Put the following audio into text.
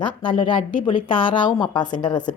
നല്ലൊരു അടിപൊളി താറാവ് മപ്പാസിന്റെ റെസിപ്പി.